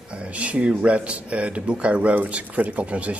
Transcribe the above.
She read the book I wrote, Critical Transition.